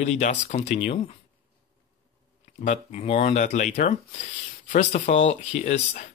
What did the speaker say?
Really does continue, but more on that later. First of all, he is